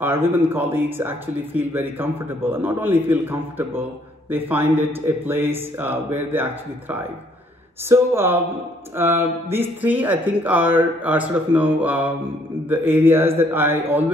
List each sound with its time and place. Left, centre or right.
0.0 s speech: centre